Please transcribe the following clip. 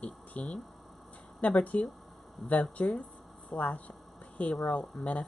18. Number 2, vouchers slash payroll.